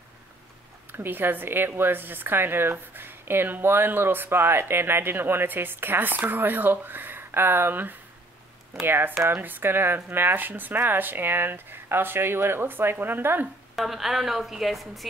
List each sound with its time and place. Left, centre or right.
0.9 s a woman's voice: right
13.7 s a woman's voice: centre